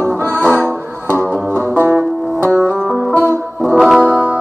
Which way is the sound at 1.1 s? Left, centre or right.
Right.